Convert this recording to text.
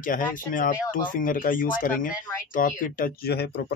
क्या है, इसमें आप टू फिंगर का यूज़ करेंगे तो आपकी टच जो है प्रॉपर।